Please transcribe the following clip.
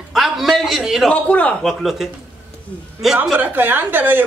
Ah, mais ilo. Wakula. Wakulo te. Mbambara kayandebe.